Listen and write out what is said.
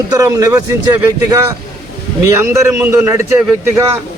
నిరంతరం నివసించే వ్యక్తిగా, మీ అందరి ముందు నడిచే వ్యక్తిగా.